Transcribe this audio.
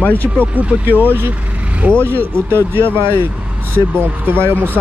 Mas não te preocupa que hoje o teu dia vai ser bom, que tu vai almoçar.